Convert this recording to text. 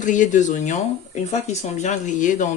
Griller deux oignons. Une fois qu'ils sont bien grillés, dans